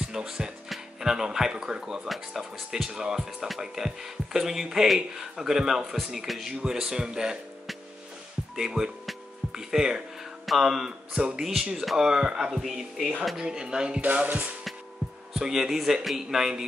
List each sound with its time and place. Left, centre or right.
0.0 s music: centre
0.7 s speech: centre
6.5 s speech: centre
8.5 s speech: centre
13.4 s speech: centre
14.0 s music: right
15.3 s speech: centre